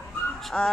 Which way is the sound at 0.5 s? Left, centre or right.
Left.